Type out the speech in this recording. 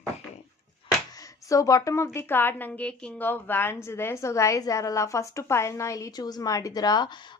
So bottom of the card ನನಗೆ king of wands ಇದೆ. So guys, ಯಾರೆಲ್ಲ first ಪೈಲ್ನ ಇಲ್ಲಿ ಚೂಸ್ ಮಾಡಿದ್ರ.